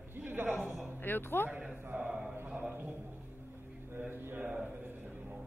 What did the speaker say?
Qui nous a ressorti Elle est au trot? Sa cravate trop courte, qui a fait.